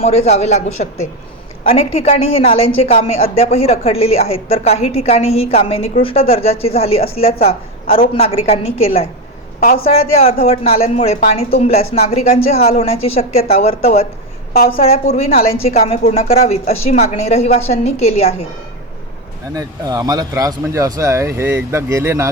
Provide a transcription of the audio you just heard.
सामोरे जावे लागू शकते. अनेक ठिकाणी हे नाल्यांचे कामे अद्यापही रखडलेली आहेत, तर काही ठिकाणी ही कामे निकृष्ट दर्जाची झाली असल्याचा आरोप नागरिकांनी केलाय. पावसाळ्यात या अर्धवट नाल्यांमुळे पाणी तुंबल्यास नागरिकांचे हाल होण्याची शक्यता वर्तवत पावसाळ्यापूर्वी नाल्यांची कामे पूर्ण करावीत, अशी मागणी रहिवाशांनी केली आहे. नाही नाही, आम्हाला त्रास म्हणजे असं आहे, हे एकदा गेले ना.